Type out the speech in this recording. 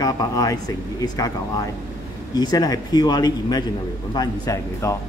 加8 i 乘以 x 加9 i，Z 咧係 purely imaginary，揾翻 Z 係幾多？